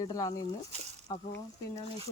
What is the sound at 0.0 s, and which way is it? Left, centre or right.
Speech, centre.